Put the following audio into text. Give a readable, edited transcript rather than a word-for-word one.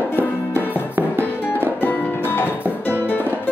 (no speech)